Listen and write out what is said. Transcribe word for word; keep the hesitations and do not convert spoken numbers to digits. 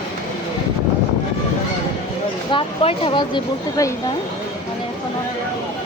রাত কয়টা বাজে বলতে পারি না, মানে এখনো।